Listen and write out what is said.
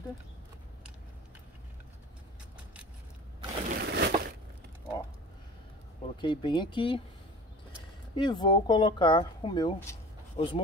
Ó, coloquei bem aqui e vou colocar o meu Osmo.